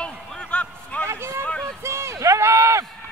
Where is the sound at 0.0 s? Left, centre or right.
Left.